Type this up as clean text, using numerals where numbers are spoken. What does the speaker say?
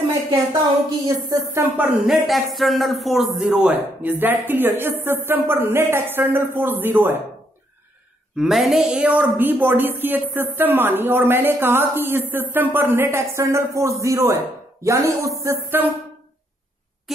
मैं कहता हूं कि इस सिस्टम पर net external force zero है। Is that clear? इस सिस्टम पर net external force zero है। मैंने ए और बी बॉडीज की एक सिस्टम मानी और मैंने कहा कि इस सिस्टम पर net external force zero है, यानी उस सिस्टम।